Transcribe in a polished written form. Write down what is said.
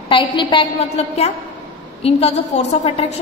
Tightly packed मतलब क्या, इनका जो force of attraction.